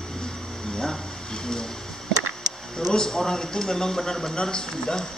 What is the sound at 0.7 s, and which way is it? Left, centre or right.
Speech, centre.